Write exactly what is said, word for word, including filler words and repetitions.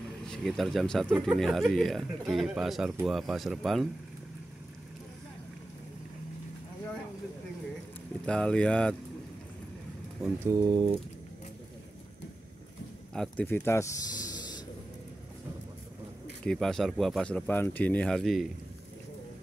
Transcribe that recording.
Sekitar jam satu dini hari ya di Pasar Buah Pasrepan. Kita lihat untuk aktivitas di Pasar Buah Pasrepan dini hari.